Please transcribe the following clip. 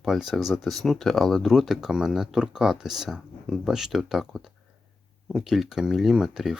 Пальцях затиснути, але дротиками не торкатися. Бачите, отак от, ну, кілька міліметрів.